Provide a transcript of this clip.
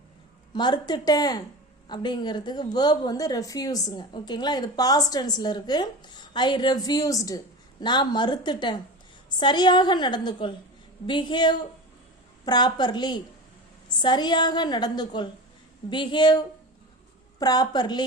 மறுத்துட்டேன் அப்படிங்கிறதுக்கு வேர்ப் வந்து ரெஃப்யூஸுங்க. ஓகேங்களா? இது பாஸ்ட் டென்ஸில் இருக்குது. ஐ ரெஃப்யூஸ்டு, நான் மறுத்துட்டேன். சரியாக நடந்து கொள். Behave properly. சரியாக நடந்து கொள். Behave properly.